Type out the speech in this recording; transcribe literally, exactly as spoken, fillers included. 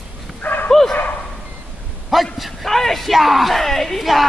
Puść! Chodź! To jest Ja!